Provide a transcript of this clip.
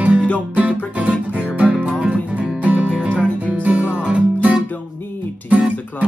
You don't pick a prickly pear by the paw. When you pick a pear, try to use the claw, but you don't need to use the claw.